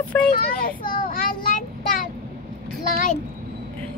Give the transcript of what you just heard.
Colorful. I like that line.